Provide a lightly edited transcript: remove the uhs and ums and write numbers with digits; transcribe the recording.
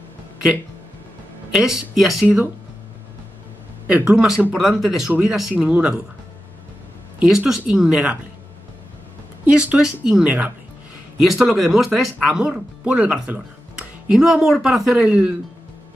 Que es y ha sido el club más importante de su vida sin ninguna duda. Y esto es innegable. Y esto es innegable. Y esto lo que demuestra es amor por el Barcelona. Y no amor para hacer el...